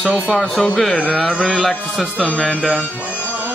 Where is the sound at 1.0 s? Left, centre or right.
Centre.